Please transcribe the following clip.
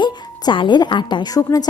চালের আটা। শুকনো।